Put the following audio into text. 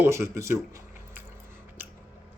Щось підсів.